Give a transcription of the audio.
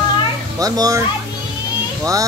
One more. One.